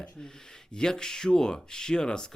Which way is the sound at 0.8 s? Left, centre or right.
Centre.